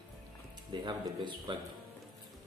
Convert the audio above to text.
They have the best quality.